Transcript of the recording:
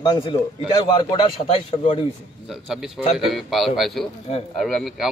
ভাঙছিল, এটার work order 27 ফেব্রুয়ারি হয়েছে। 26 ফেব্ৰুৱাৰীত আমি পাইছোঁ। আৰু আমি কাম।